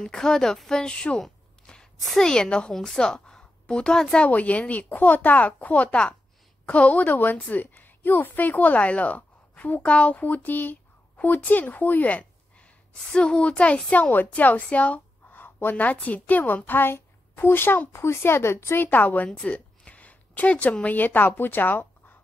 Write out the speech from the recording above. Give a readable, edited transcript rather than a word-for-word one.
科的分数，刺眼的红色不断在我眼里扩大扩大。可恶的蚊子又飞过来了，忽高忽低，忽近忽远，似乎在向我叫嚣。我拿起电蚊拍，扑上扑下的追打蚊子，却怎么也打不着。